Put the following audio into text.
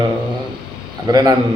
ಅಂದರೆ ನಾನು.